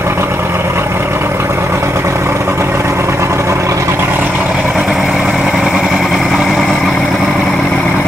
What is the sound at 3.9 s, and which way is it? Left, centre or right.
Vehicle, right.